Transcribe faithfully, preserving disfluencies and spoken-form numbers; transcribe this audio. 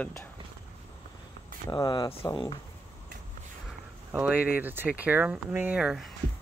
Uh, some a lady to take care of me or.